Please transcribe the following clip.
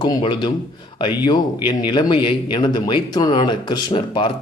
பொழுதும், ஐயோ, என் நிலைமையை எனது மைத்துனனான கிருஷ்ணர்.